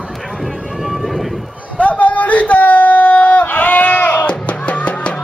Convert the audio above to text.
¡Vamos, Lolita!